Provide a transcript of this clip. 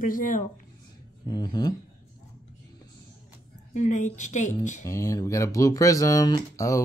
Brazil. Mm-hmm. United States. And we got a blue prism. Oh.